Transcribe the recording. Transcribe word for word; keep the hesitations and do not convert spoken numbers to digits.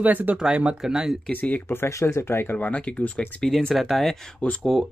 वैसे तो ट्राई मत करना, किसी एक प्रोफेशनल से ट्राई करवाना, क्योंकि उसको एक्सपीरियंस रहता है, उसको।